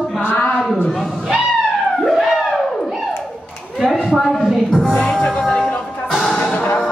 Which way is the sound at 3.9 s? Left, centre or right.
Centre.